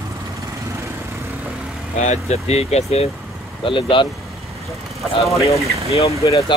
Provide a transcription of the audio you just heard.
আচ্ছা ঠিক আছে, তাহলে যান। আর নিয়ম করে।